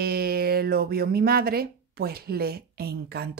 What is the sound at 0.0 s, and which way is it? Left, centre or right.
Speech, right.